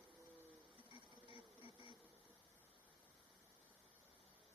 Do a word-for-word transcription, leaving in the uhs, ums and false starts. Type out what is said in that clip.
(no speech)